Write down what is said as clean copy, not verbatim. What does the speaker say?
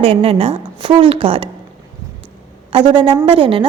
என்னென்னா pool card. அதோட number என்னென்னா